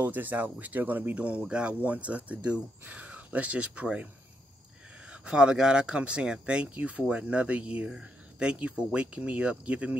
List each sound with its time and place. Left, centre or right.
0.0 s speech: right
5.1 s speech: centre